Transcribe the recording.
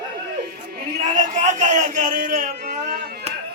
இன்னைக்கு நாங்க காக்காயா கரையிறேன்.